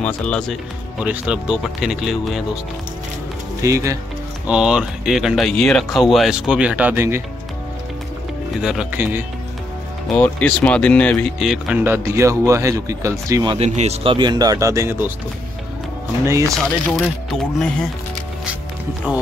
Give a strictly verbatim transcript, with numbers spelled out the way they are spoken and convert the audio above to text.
माशाल्लाह से। और इस तरफ दो पट्टे निकले हुए हैं दोस्तों, ठीक है। और एक अंडा ये रखा हुआ है, इसको भी हटा देंगे, इधर रखेंगे। और इस मादिन ने अभी एक अंडा दिया हुआ है जो कि कलसरी मादिन है, इसका भी अंडा हटा देंगे दोस्तों। हमने ये सारे जोड़े तोड़ने हैं।